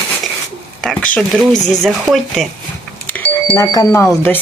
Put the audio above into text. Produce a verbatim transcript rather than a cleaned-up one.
Так що, друзі, заходьте на канал до.